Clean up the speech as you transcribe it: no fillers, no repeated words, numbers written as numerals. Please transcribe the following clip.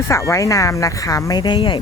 สระว่ายน้ำนะคะไม่ได้ใหญ่